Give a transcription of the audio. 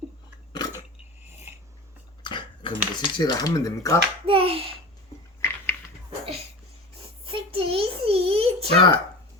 그럼 이제 색칠을 하면 됩니까? 네. 색칠 시작. 자.